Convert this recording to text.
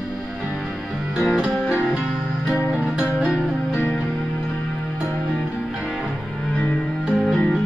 (no speech)